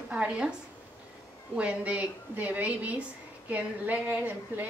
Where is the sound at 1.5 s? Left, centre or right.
Centre.